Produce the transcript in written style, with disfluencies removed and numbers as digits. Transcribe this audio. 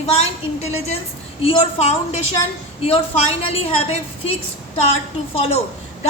Divine intelligence, your foundation, your finally have a fixed start to follow.